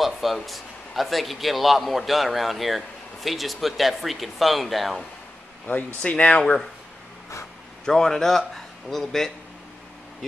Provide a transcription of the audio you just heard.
What, folks? I think he'd get a lot more done around here if he just put that freaking phone down. Well, you can see now we're drawing it up a little bit.